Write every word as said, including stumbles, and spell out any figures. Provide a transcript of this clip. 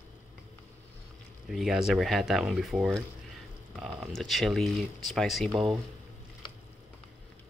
If you guys ever had that one before, um, the chili spicy bowl.